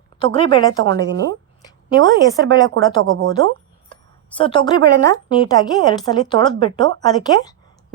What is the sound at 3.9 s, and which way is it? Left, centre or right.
A woman's voice, centre.